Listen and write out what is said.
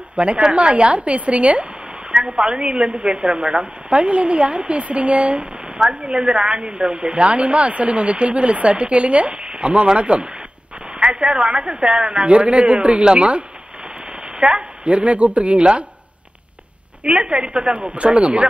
வணக்கம்மா, யார் பேசுறீங்க? நாங்க பழனியில இருந்து பேசுறோம் மேடம். பழனில இருந்து யார் பேசுறீங்க? பழனில இருந்து ராணின்றவங்க பேசுறேன். ராணிமா, சொல்லுங்க உங்க கேள்விகளை சற்று கேளுங்க. அம்மா வணக்கம். சார் வணக்கம் சார். நாங்க ஏற்கனவே கூப்பிட்டுருக்கீங்களாமா? சார் ஏற்கனவே கூப்பிட்டுருக்கீங்களா? இல்ல சார், இப்பதான் கூப்பிடுறேன். சொல்லுங்கம்மா.